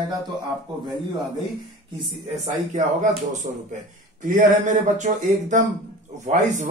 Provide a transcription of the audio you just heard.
तो आपको वैल्यू आ गई कि SI क्या होगा, 200 रुपए। क्लियर है मेरे बच्चों? एकदम वॉइस।